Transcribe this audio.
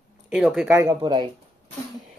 Y lo que caiga por ahí.